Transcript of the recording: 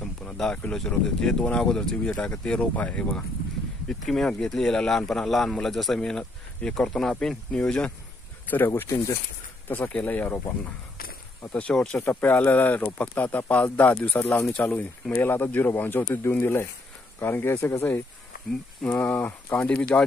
संपूर्ण 10 किलोचे रोप, जे दोन अगोदरचे बीज टाका ते रोप आहे. हे बघा, इतकी मेहनत घेतली याला. लहानपणा लहान मुलं जसं मेहनत हे करतो ना आपण नियोजन सर्व गोष्टींचे, तसं केलं या रोपांना. आता शेवटच्या टप्प्या आलेला आहे रोप, फक्त आता 5-10 दिवसात लावणी चालू होईल. मग याला आता 0.34 देऊन दिलं आहे, कारण की असं कसं आहे, कांडी बी जाड.